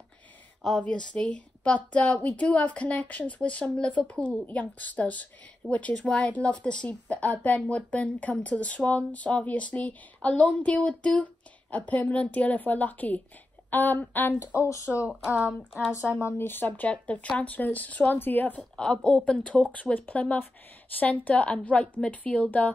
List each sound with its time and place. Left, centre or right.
0.6 s speech: centre
0.8 s a woman's voice: left
6.0 s a woman's voice: left
11.7 s speech: left
13.7 s a woman's voice: left
14.5 s speech: right
15.2 s speech: right
16.3 s a woman's voice: left
16.9 s a woman's voice: left
18.8 s a woman's voice: left